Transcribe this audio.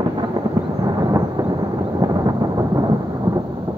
(no speech)